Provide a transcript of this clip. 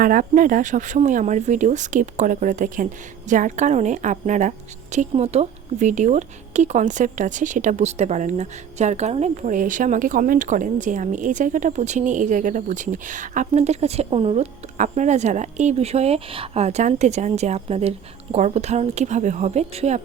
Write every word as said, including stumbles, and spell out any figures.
আর আপনারা সবসময় আমার ভিডিও স্কিপ করে করে দেখেন, যার কারণে আপনারা ঠিকমতো ভিডিওর কি কনসেপ্ট আছে সেটা বুঝতে পারেন না, যার কারণে পরে এসে আমাকে কমেন্ট করেন যে আমি এই জায়গাটা বুঝিনি, এই জায়গাটা বুঝিনি। আপনাদের কাছে অনুরোধ, আপনারা যারা এই বিষয়ে জানতে চান যে আপনাদের গর্ভধারণ কিভাবে হবে, সে।